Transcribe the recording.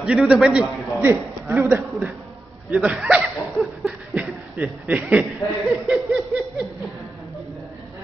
Ini udah main Ji. Ji, ini udah. Gitu.